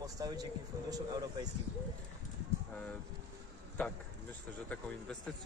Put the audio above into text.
Powstały dzięki funduszom europejskim. Tak, myślę, że taką inwestycją.